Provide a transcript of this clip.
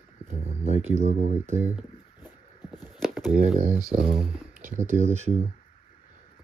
Nike logo right there. But yeah, guys, check out the other shoe.